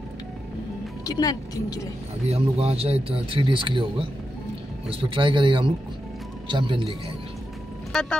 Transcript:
कितना दिन के लिए? अभी हम लोग वहाँ जाए तो 3 डेज के लिए होगा और इस पर ट्राई करेंगे हम लोग, चैंपियन लेके आएगा।